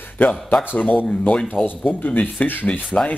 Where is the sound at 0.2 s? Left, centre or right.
Left.